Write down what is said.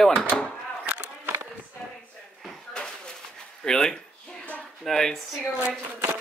Going? Wow, I lined up those stepping stones perfectly. Really? Yeah. Nice. To go right to the